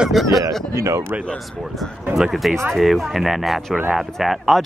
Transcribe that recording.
Yeah, you know, Ray loves sports. Look at these two in their natural habitat. I